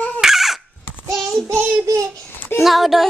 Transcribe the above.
Baby. No,